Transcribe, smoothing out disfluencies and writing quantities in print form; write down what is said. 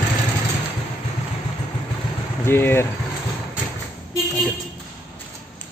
Anjir. Aduh.